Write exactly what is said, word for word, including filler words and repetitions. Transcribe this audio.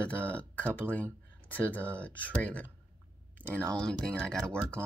The coupling to the trailer. And the only thing I gotta work on.